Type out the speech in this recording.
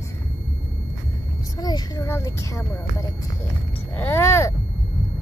I just want to turn around the camera, but I can't.